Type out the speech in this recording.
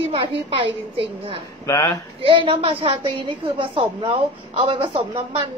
ที่มาที่ไปจริงๆค่ะ นะ เอ้น้ำมันชาตรีนี่คือผสมแล้วเอาไปผสมน้ำมัน